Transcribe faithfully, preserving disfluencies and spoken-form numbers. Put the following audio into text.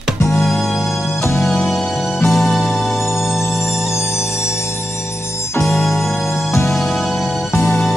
(no speech)